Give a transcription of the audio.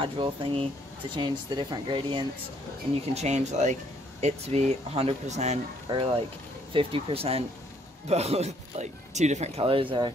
Module thingy to change the different gradients, and you can change like it to be 100% or like 50%, both, like two different colors, or.